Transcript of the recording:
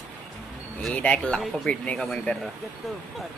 ये डायरेक्ट लाफो पीटने का मन कर रहा।